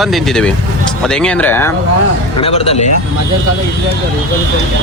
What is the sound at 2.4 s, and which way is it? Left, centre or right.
Speech, centre.